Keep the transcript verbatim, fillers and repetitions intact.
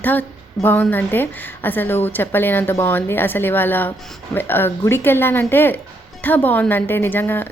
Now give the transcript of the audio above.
బాగుందంటే అసలు చెప్పలేనంత బాగుంది. అసలు ఇవాళ గుడికి వెళ్ళానంటే ఎంత బాగుందంటే నిజంగా.